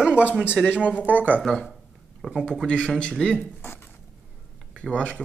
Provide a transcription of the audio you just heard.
Eu não gosto muito de cereja, mas eu vou colocar. Ó, vou colocar um pouco de chantilly, porque eu acho que